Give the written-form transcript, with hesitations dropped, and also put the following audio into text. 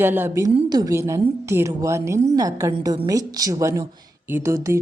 ಜಲಬಿಂದುವಿನಂತಿರುವ ನಿನ್ನ ಕಂಡು ಮೆಚ್ಚುವನು. ಇದು.